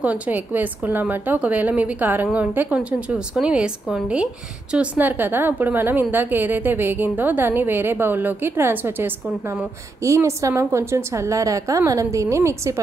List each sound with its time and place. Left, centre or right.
0.0 s a woman's voice: right
4.9 s a woman's voice: right
10.0 s a woman's voice: right